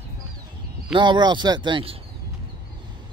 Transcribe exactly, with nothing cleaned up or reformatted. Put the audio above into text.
No, we're all set, thanks.